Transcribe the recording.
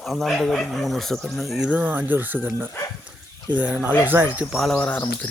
அந்த கன்று 3 வருஷ கன்று, இதுவும் 5 வருஷ கன்று. இது 4 வருஷம் ஆயிடுச்சு, பாலை வர ஆரம்பிச்சிருச்சு.